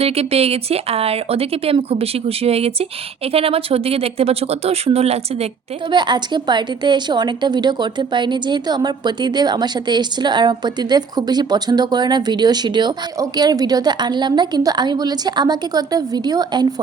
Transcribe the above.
ওদেরকে পেয়ে গেছি আর ওদেরকে পেয়ে আমি খুব বেশি খুশি হয়ে গেছি। এখানে আমার ছর্দিকে দেখতে পাচ্ছ কত সুন্দর লাগছে দেখতে। তবে আজকে পার্টিতে এসে অনেকটা ভিডিও করতে পারিনি, যেহেতু আমার পতিদেব আমার সাথে এসেছিলো আর আমার পতিদেব খুব বেশি পছন্দ করে না ভিডিও শিডিও, তাই ওকে আর ভিডিওতে আনলাম না। কিন্তু আমি বলেছি আমাকে কয়েকটা ভিডিও অ্যান্ড।